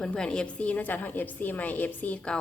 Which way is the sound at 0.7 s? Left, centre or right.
Left.